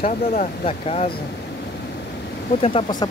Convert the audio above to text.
Da casa. Vou tentar passar.